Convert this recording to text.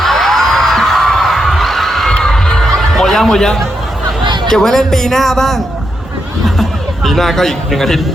หมดยังหมดยัง เก็บไว้เล่นปีหน้าบ้าง ปีหน้าก็อีกหนึ่งอาทิตย์